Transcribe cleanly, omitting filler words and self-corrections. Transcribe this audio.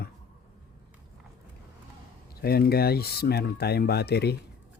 So ayan guys, meron tayong battery.